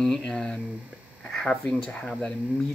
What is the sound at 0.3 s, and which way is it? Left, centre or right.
Speech, centre.